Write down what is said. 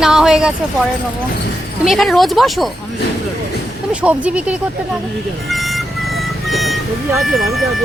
নেওয়া হয়ে গেছে, পরে নেবো। তুমি এখানে রোজ বসো? তুমি সবজি বিক্রি করতে না? সবজি আছে, বাড়িতে আছে।